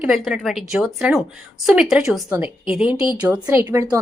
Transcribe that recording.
వెళ్తున్నటువంటి జ్యోత్స్నను సుమిత్ర చూస్తుంది. ఇదేంటి జ్యోత్స్న ఇటు వెళ్తోంది?